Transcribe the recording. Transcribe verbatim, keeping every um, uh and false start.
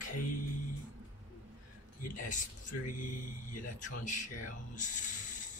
K. It has three electron shells.